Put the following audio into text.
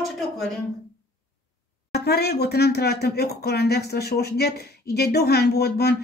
Tartsatok velünk! Hát már régóta nem találtam Ökokaland extra sósgyet, így egy dohányboltban.